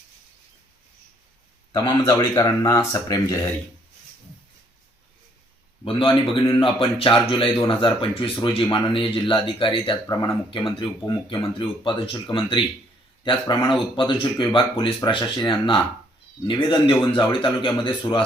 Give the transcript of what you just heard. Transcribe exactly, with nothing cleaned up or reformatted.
तमाम जावळीकरांना सप्रेम जयहरी. बंधू आणि भगिनींनो, आपण चार जुलै दोन हजार पंचवीस रोजी माननीय जिल्हाधिकारी, त्याचप्रमाणे मुख्यमंत्री, उपमुख्यमंत्री, उत्पादन शुल्क मंत्री, त्याचप्रमाणे उत्पादन शुल्क विभाग, पोलीस प्रशासन यांना निवेदन देऊन जावळी तालुक्यामध्ये सुरू.